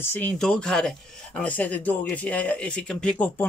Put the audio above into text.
Seen Doug had it, and I said to Doug, if you can pick up one.